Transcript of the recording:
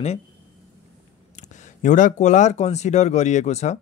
भने एउटा कोलार कन्सिडर गरिएको छ।